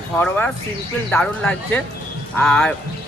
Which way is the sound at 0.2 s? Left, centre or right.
Centre.